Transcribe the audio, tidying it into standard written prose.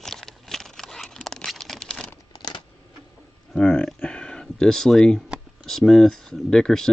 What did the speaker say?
All right, Disley, Smith, Dickerson,